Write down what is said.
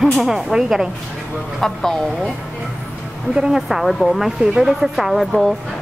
What are you getting? A bowl. I'm getting a salad bowl. My favorite is a salad bowl.